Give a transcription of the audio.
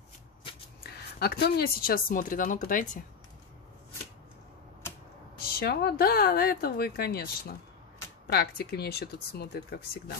А кто меня сейчас смотрит? А ну-ка дайте. Ща, да, это вы, конечно. Практика меня еще тут смотрит, как всегда.